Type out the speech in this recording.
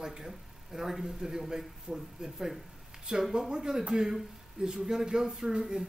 Like him, an argument that he'll make for in favor. So what we're going to do is we're going to go through in